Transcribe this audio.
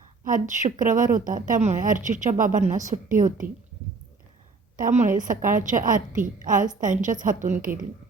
आज शुक्रवार होता, त्यामुळे अर्चितच्या बाबांना सुट्टी होती. त्यामुळे सकाळच्या आरती आज त्यांच्याच हातून केली.